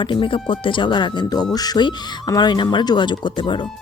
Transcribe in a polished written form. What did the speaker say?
Party makeup করতে চাও তারা কিন্তু অবশ্যই আমার ওই নাম্বারে যোগাযোগ করতে পারো।